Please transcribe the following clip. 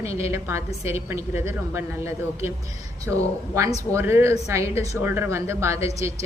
நிலையில் பார்த்து சரி பண்ணிக்கிறது ரொம்ப நல்லது. Okay, so once ஒரு சைடு ஷோல்டர் வந்து பாதிச்சிச்சு.